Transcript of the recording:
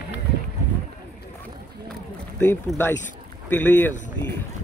Templo das Peleias de